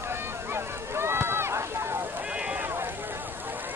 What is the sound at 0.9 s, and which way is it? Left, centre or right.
Run, right.